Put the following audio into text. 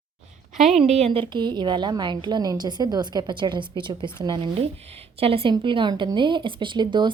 Hi అండి అందరికీ. ఇవాళ మా ఇంట్లో నేను చేసే దోసకాయ పచ్చడి రెసిపీ చూపిస్తున్నానండి. చాలా సింపుల్గా ఉంటుంది. ఎస్పెషల్లీ దోశ.